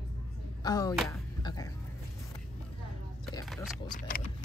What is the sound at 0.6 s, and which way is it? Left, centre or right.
Music, centre.